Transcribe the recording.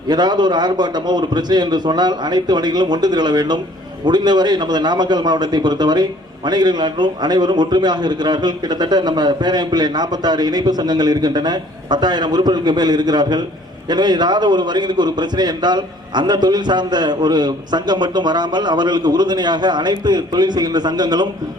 ஏதாவது ஒரு ஆர்ப்பாட்டமோ ஒரு பிரச்சனை என்று சொன்னால் அனைத்து வணிகர்களும் ஒன்று திரள வேண்டும். முடிந்தவரை நமது நாமக்கல் மாவட்டத்தை பொறுத்தவரை வணிகர்கள் அனைவரும் ஒற்றுமையாக இருக்கிறார்கள். கிட்டத்தட்ட நம்ம பேரமைப்பில் 46 இணைப்பு சங்கங்கள் இருக்கின்றன. 10,000 உறுப்பினர்களுக்கு மேல் இருக்கிறார்கள். எனவே ஏதாவது ஒரு வணிகருக்கு ஒரு பிரச்சனை என்றால் அந்த தொழில் சார்ந்த ஒரு சங்கம் மட்டும் வராமல் அவர்களுக்கு உறுதுணையாக அனைத்து தொழில் செய்கின்ற சங்கங்களும்.